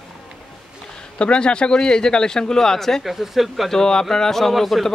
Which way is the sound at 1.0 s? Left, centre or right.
Left.